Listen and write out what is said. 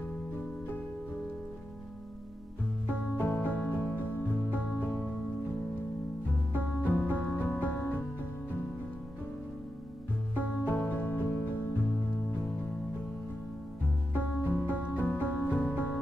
(no speech)